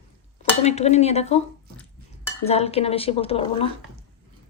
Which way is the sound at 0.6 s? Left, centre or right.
Left.